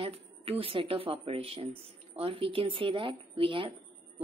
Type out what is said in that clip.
Have two set of operations, or we can say that we have